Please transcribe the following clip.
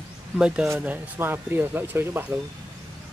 មិនទៅណែស្វាព្រាស្លឹកឈើច្បាស់លោក។